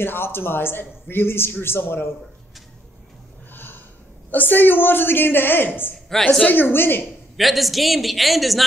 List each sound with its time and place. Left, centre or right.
0.0 s a man's voice: left
4.3 s a man's voice: left
6.1 s a woman's voice: centre
6.4 s a man's voice: left
7.3 s a man's voice: centre